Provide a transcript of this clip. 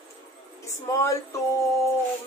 Small to